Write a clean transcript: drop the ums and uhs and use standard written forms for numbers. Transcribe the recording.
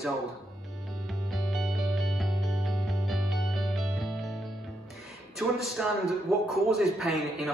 Old. To understand what causes pain in